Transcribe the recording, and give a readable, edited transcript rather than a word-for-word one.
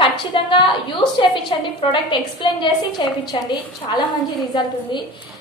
ఖచ్చితంగా యూస్ చేయించండి, product explain చేసి చేయించండి, చాలా మంచి రిజల్ట్ ఉంది.